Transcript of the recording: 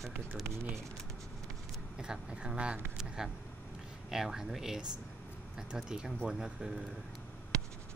ก็คือตัวนี้นี่เอง นะครับไอ้ข้างล่างนะครับ L หารด้วย S โทษทีข้างบนก็คือ